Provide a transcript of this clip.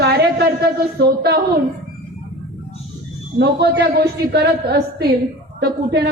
कार्यकर्ता जर स्वतःहून नको त्या गोष्टी करत असतील तर कुठे ना.